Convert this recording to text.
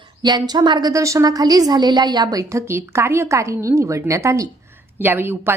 यांच्या मार्गदर्शनाखाली झालेल्या या बैठकीत कार्यकारिणी निवडण्यात आली. यावेळी.